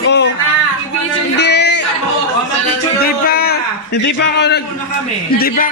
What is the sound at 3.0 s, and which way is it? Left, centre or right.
Speech, left.